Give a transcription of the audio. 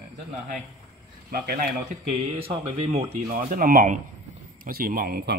Rất là hay. Và cái này nó thiết kế so với V1 thì nó rất là mỏng, nó chỉ mỏng khoảng.